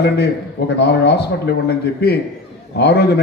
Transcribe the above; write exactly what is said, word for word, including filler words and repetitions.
ఒక నాలుగు హాస్పిటల్ ఇవ్వండి అని చెప్పి ఆ రోజు.